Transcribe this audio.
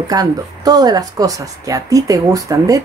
Colocando todas las cosas que a ti te gustan de